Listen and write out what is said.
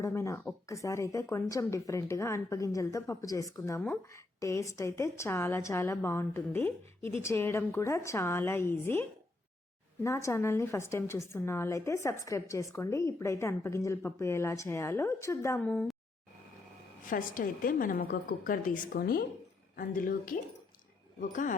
ఒక్కసారి అయితే కొంచెం డిఫరెంట్గా అనపగింజలతో పప్పు చేసుకుందాము. టేస్ట్ అయితే చాలా చాలా బాగుంటుంది. ఇది చేయడం కూడా చాలా ఈజీ. నా ఛానల్ని ఫస్ట్ టైం చూస్తున్న వాళ్ళైతే సబ్స్క్రైబ్ చేసుకోండి. ఇప్పుడైతే అనపగింజల పప్పు ఎలా చేయాలో చూద్దాము. ఫస్ట్ అయితే మనం ఒక కుక్కర్ తీసుకొని అందులోకి ఒక